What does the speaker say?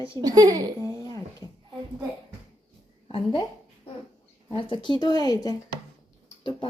하시면 안 돼. 할게. 안 돼. 안 돼? 응. 알았어. 기도해 이제. 똑바로.